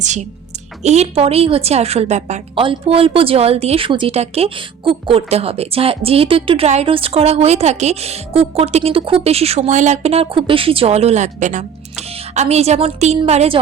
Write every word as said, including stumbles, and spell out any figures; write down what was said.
এরপরেই হচ্ছে আসল ব্যাপার, অল্প অল্প জল দিয়ে সুজিটাকে কুক করতে হবে। যেহেতু একটু ড্রাই রোস্ট করা হয়ে থাকে, কুক করতে কিন্তু খুব বেশি সময় লাগবে না আর খুব বেশি জলও লাগবে না। আমি এই যেমন তিনবারে।